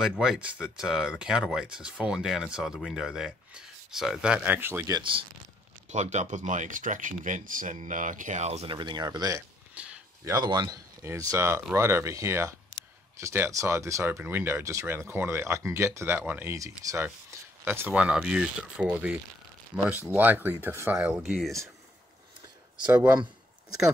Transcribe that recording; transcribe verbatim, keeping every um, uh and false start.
Lead weights that uh, the counterweights has fallen down inside the window there. So that actually gets plugged up with my extraction vents and uh, cowls and everything over there. The other one is uh, right over here, just outside this open window, just around the corner there. I can get to that one easy. So that's the one I've used for the most likely to fail gears. So um, let's go and